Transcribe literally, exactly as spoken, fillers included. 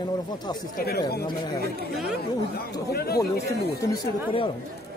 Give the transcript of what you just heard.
En av de fantastiska kläderna med det här. Och håller oss till låten. Hur ser du på det då?